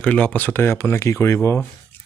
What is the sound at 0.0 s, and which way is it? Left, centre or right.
Speech, centre.